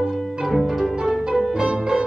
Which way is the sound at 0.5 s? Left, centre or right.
Centre.